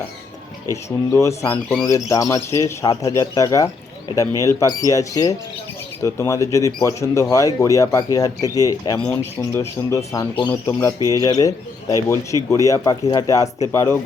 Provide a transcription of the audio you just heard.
এই সুন্দর সানকনুরের দাম আছে 7000 টাকা। এটা মেল পাখি আছে। তো তোমাদের যদি পছন্দ হয় গড়িয়া পাখির হাট থেকে এমন সুন্দর সুন্দর সানকনুর তোমরা পেয়ে যাবে। তাই বলছি গড়িয়া পাখির হাটে আসতে পারো।